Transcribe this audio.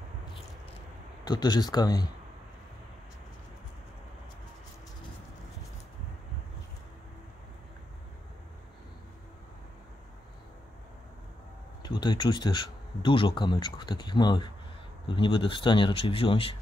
To też jest kamień. Tutaj czuć też dużo kamyczków, takich małych, których nie będę w stanie raczej wziąć.